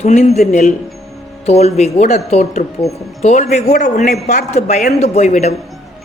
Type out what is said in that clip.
துணிந்து நெல். தோல்வி கூட தோற்று போகும். தோல்வி கூட உன்னை பார்த்து பயந்து போய்விடும்.